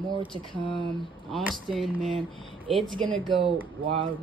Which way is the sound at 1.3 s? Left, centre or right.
Centre.